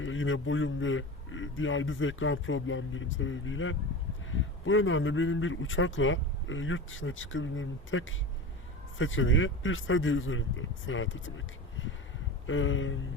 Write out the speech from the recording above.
Yine boyun ve diğer diz eklem problemlerim sebebiyle. Bu nedenle benim bir uçakla yurt dışına çıkabilmemin tek seçeneği bir sedye üzerinde seyahat etmek.